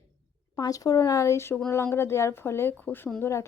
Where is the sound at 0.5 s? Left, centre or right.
Centre.